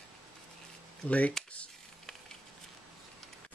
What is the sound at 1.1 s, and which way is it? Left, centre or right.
Speech, left.